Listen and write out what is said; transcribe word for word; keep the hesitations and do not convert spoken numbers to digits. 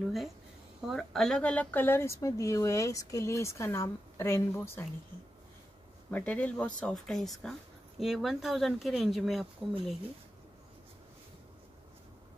है और अलग अलग कलर इसमें दिए हुए हैं, इसके लिए इसका नाम रेनबो साड़ी है। मटेरियल बहुत सॉफ्ट है इसका। ये वन थाउजेंड की रेंज में आपको मिलेगी।